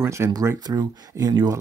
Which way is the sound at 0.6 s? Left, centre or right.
Right.